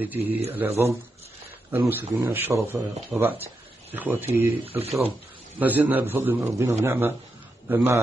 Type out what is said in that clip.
بيته العظام المستكملين الشرف، وبعد. إخوتي الكرام، ما زلنا بفضل من ربنا ونعمة مع.